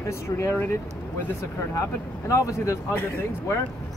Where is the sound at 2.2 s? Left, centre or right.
Left.